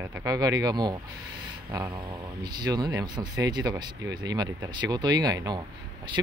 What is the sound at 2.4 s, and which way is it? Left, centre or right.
Speech, centre.